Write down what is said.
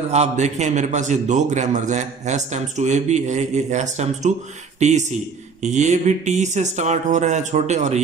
आप देखें मेरे पास ये दो ग्रामर्स हैं, S tends to A B, S tends to T C। ये भी टी से स्टार्ट हो रहा है छोटे और।